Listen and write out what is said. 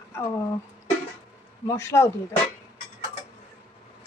মশলাও দিয়ে দেবো।